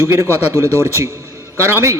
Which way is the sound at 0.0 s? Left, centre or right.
Right.